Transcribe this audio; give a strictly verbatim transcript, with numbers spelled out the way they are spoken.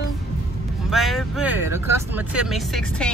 Baby, the customer tipped me sixteen.